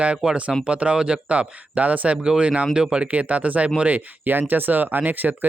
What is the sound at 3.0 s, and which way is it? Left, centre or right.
Speech, right.